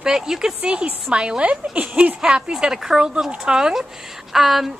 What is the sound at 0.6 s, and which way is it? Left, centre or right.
A woman's voice, right.